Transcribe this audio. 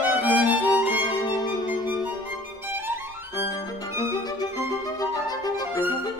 (no speech)